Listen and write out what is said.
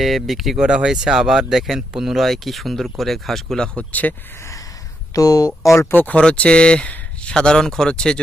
বিক্রি করা হয়েছে। আবার দেখেন পুনরায় কি সুন্দর করে ঘাসগুলা হচ্ছে। তো অল্প খরচে, সাধারণ খরচে।